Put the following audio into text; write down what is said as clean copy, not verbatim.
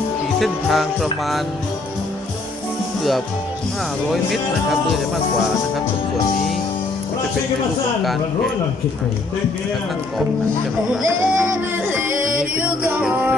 ขี่เส้นทางประมาณ เกือบ 500 เมตรนะครับหรือจะมากกว่านะครับตรงส่วนนี้ก็จะเป็นในรูปของการแกะหนังนะครับนั่งกรอบหนังจะของร้าน อันนี้เป็นเสียงเพล